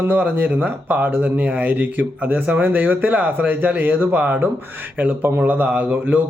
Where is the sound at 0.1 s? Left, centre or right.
Right.